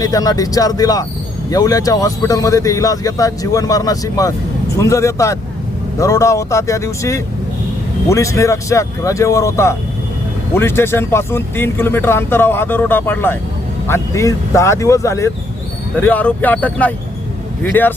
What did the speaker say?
त्यांना डिस्चार्ज दिला. येवल्याच्या हॉस्पिटलमध्ये ते इलाज घेतात, जीवन मरणाशी झुंज देतात. दरोडा होता त्या दिवशी पोलीस निरीक्षक रजेवर होता. पोलीस स्टेशनपासून 3 किलोमीटर अंतरावर हा दरोडा पडलाय आणि 10 दिवस झालेत तरी आरोपी अटक नाही. VDR.